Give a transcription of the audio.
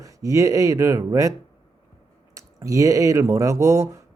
2의 A를 let 2의 A를 뭐라고?